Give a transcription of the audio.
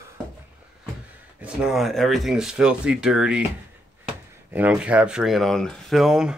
It's not. Everything is filthy, dirty, and I'm capturing it on film.